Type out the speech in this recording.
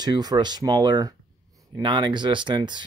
2 for a smaller, non-existent.